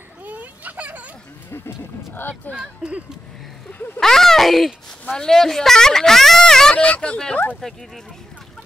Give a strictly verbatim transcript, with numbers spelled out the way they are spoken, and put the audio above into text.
את Ay! מלריה, Stand up! לא יקבל פה, תגידי לי.